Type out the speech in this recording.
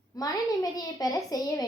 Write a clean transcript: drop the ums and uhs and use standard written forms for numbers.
மன நிம்மதியை பெற செய்ய.